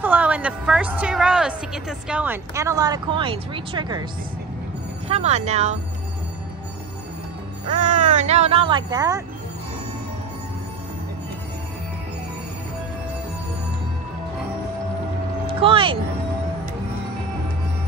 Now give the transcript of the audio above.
Buffalo in the first two rows to get this going, and a lot of coins, retriggers. Come on now. No, not like that. Coin.